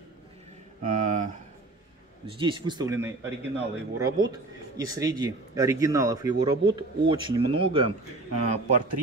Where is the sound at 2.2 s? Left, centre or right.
Right.